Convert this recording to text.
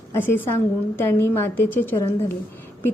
असे सांगून त्यांनी मातेचे चरण धरले.